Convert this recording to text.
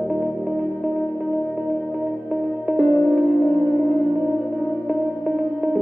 (no speech)